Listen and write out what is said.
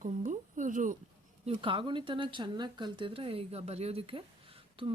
ಕೊಂಬು ರು. ನೀವು ಕಾಗುಣಿತನ ಚೆನ್ನಾಗಿ ಕಲ್ತಿದ್ರೆ ಈಗ ಬರೆಯೋದಕ್ಕೆ ತುಂಬ.